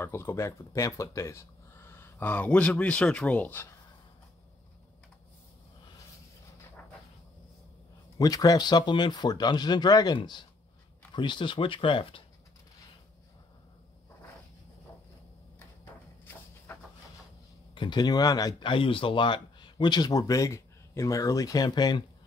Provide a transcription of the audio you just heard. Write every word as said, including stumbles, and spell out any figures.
Articles go back to the pamphlet days. Uh, Wizard Research Rules. Witchcraft Supplement for Dungeons and Dragons. Priestess Witchcraft. Continue on. I, I used a lot. Witches were big in my early campaign.